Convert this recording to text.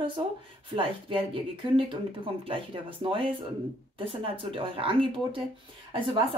So. Vielleicht werdet ihr gekündigt und ihr bekommt gleich wieder was Neues und das sind halt so eure Angebote. Also was